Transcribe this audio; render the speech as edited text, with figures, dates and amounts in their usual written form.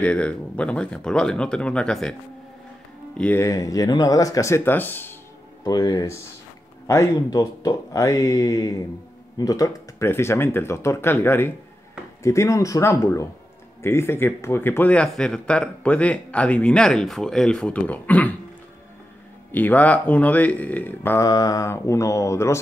Bueno, venga, pues vale, no tenemos nada que hacer. Y en una de las casetas, pues hay un doctor, precisamente el doctor Caligari, que tiene un sonámbulo que dice que puede acertar, puede adivinar el futuro. Y va uno de los